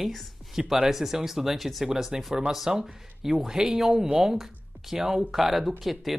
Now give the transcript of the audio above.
Que parece ser um estudante de segurança da informação, e o Heion Wong, que é o cara do QT